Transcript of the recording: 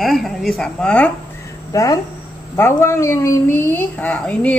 Ini sama. Dan bawang yang ini, ini.